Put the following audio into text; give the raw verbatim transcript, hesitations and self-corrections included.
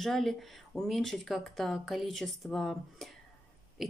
Уменьшить как-то количество.